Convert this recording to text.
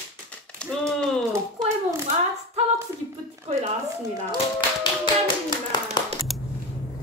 오. 코코에몬과 스타벅스 기프티콘이 나왔습니다. 축하드립니다.